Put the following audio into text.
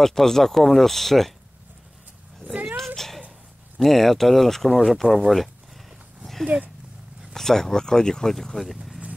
Вас познакомлю с... Нет, Аленушку мы уже пробовали. Нет. Стой, вот клади, клади, клади.